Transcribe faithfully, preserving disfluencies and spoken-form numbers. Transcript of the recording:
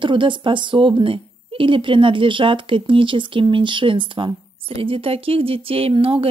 Нетрудоспособны или принадлежат к этническим меньшинствам. Среди таких детей много.